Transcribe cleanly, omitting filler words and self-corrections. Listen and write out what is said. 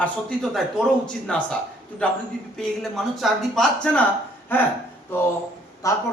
আর সত্যি তো তাই, তোরও উচিত না আসা। তুই WBP পেয়ে গেলে মানুষ চাকরি পাচ্ছে না। হ্যাঁ, তো তারপর।